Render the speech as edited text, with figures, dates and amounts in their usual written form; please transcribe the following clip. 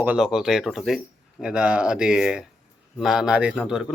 ఒకళ్ళు ఒక్కొక్క రేట్ ఉంటుంది. లేదా అది నాది వేసినంత వరకు.